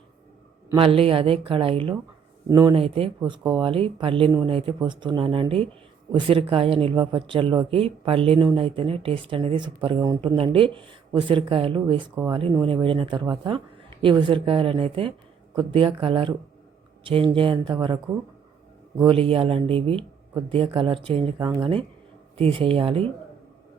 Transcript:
మళ్ళీ అదే కడాయిలో నూనె అయితే పోసుకోవాలి. పల్లి నూనె అయితే పోస్తున్నానండి. ఉసిరికాయ నిల్వ పచ్చళ్ళలోకి పల్లి నూనె అయితేనే టేస్ట్ అనేది సూపర్గా ఉంటుందండి. ఉసిరికాయలు వేసుకోవాలి. నూనె వేడిన తర్వాత ఈ ఉసిరికాయలను అయితే కొద్దిగా కలరు చేంజ్ అయ్యేంత వరకు గోలియ్యాలండి. ఇవి కొద్దిగా కలర్ చేంజ్ కాగానే తీసేయాలి.